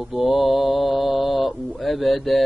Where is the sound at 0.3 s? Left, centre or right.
Centre.